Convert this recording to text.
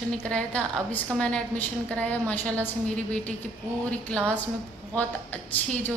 नहीं कराया था, अब इसका मैंने एडमिशन कराया। माशाल्लाह से मेरी बेटी की पूरी क्लास में बहुत अच्छी जो।